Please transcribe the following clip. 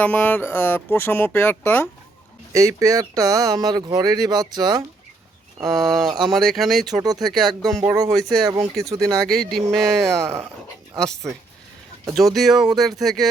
আমার কোসামো পেয়ারটা, এই পেয়ারটা আমার ঘরেরই বাচ্চা, আমার এখানেই ছোট থেকে একদম বড় হয়েছে এবং কিছুদিন আগেই ডিমে আসছে। যদিও ওদের থেকে